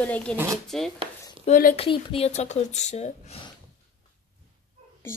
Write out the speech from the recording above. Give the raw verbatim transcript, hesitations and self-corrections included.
Böyle gelecekti. Böyle creeper yatak örtüsü.